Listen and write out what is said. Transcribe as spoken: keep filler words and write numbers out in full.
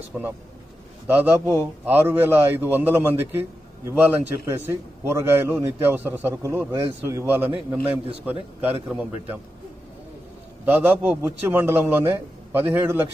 చేసుకున్నాం. దాదాపు ఆరు వేల ఐదు వందల మందికి ఇవ్వాలని చెప్పేసి కూరగాయలు, నిత్యావసర సరుకులు, రైస్ ఇవ్వాలని నిర్ణయం తీసుకొని కార్యక్రమం పెట్టాం. దాదాపు బుచ్చి మండలంలోనే పదిహేడు లక్షల.